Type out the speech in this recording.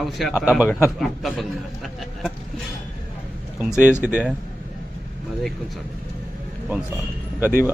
आता बघणार. आता बघणार. तुमचं एज किती आहे? माझं 59. 59. कधी?